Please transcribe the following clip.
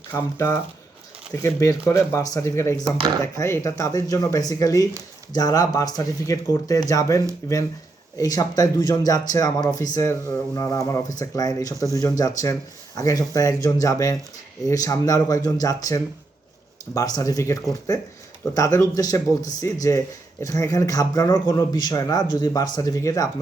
খামটা থেকে বের করে birth certificate example দেখাই। এটা তাদের জন্য বেসিক্যালি যারা বার্থ সার্টিফিকেট করতে যাবেন, ইভেন এই সপ্তাহে দুজন যাচ্ছে আমার অফিসের, ওনারা আমার অফিসের ক্লায়েন্ট, এই সপ্তাহে দুজন যাচ্ছেন, আগামী সপ্তাহে একজন যাবেন, এর সামনে আরও কয়েকজন যাচ্ছেন বার্থ সার্টিফিকেট করতে। তো তাদের উদ্দেশ্যে বলতেছি যে এখানে ঘাবড়ানোর কোনো বিষয় না। যদি বার্থ সার্টিফিকেটে আপনার